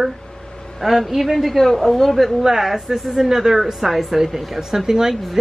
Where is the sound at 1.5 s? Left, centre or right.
Centre.